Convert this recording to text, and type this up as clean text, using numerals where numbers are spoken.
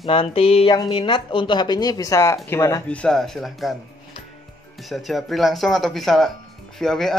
Nanti yang minat untuk HP-nya bisa gimana? Ya, bisa, silahkan. Bisa japri langsung atau bisa via WA.